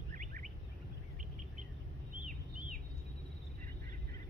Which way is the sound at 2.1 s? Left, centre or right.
Right.